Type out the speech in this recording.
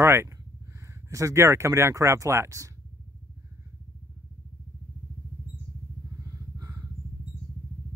All right, this is Gary coming down Crab Flats.